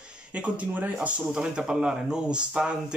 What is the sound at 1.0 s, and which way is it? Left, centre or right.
Speech, right.